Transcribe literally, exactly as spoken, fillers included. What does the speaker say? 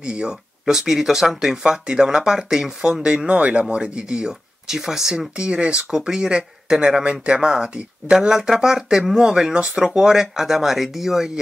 Dio. Lo Spirito Santo infatti da una parte infonde in noi l'amore di Dio, ci fa sentire e scoprire teneramente amati, dall'altra parte muove il nostro cuore ad amare Dio e gli